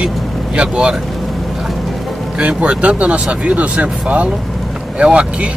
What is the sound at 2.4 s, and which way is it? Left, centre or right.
Speech, right.